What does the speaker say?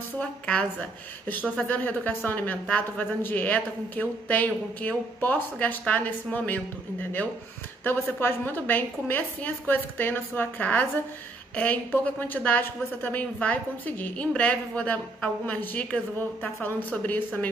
Sua casa. Eu estou fazendo reeducação alimentar, estou fazendo dieta com o que eu tenho, com o que eu posso gastar nesse momento, entendeu? Então você pode muito bem comer assim as coisas que tem na sua casa, em pouca quantidade que você também vai conseguir. Em breve vou dar algumas dicas, vou estar falando sobre isso também.